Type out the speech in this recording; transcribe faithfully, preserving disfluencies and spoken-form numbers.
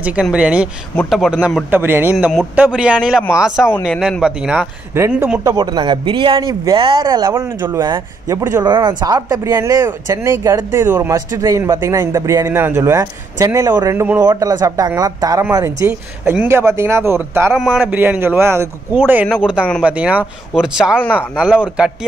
Chicken biryani, முட்டை போட்டிருந்தா முட்டை பிரியாணி. இந்த முட்டை பிரியாணியில் மாசா ஒன்று என்னன்னு பார்த்தீங்கன்னா ரெண்டு முட்டை போட்டிருந்தாங்க. பிரியாணி வேறு லெவல்னு சொல்லுவேன். எப்படி சொல்கிறேன்னா, நான் சாப்பிட்ட பிரியாணிலே சென்னைக்கு அடுத்து இது ஒரு மஸ்ட் ட்ரைன்னு பார்த்தீங்கன்னா இந்த பிரியாணி தான் நான் சொல்லுவேன். சென்னையில் ஒரு ரெண்டு மூணு ஹோட்டலில் சாப்பிட்டா அங்கெல்லாம் தரமாக இருந்துச்சு. இங்கே பார்த்தீங்கன்னா அது ஒரு தரமான பிரியாணின்னு சொல்லுவேன். அதுக்கு கூட என்ன கொடுத்தாங்கன்னு பார்த்தீங்கன்னா ஒரு சால்னா, நல்லா ஒரு கட்டி.